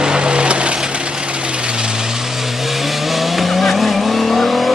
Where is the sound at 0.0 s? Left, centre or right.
Centre.